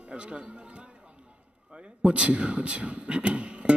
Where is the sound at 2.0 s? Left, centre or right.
Right.